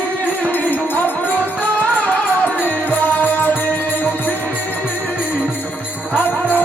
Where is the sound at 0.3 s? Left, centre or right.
Left.